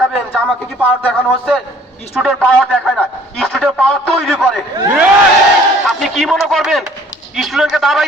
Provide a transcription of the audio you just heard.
যে আমাকে কি পাওয়ার দেখানো হচ্ছে? স্টুডেন্ট পাওয়ার দেখায় না, স্টুডেন্ট পাওয়ার তৈরি করে। আপনি কি মনে করবেন স্টুডেন্টকে দাবাই?